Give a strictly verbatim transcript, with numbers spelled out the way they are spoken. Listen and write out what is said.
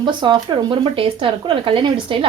ரொம்ப சாஃப்ட்டாக ரொம்ப ரொம்ப டேஸ்ட்டாக இருக்கும். நல்ல கல்யாண வீடு ஸ்டைலில்.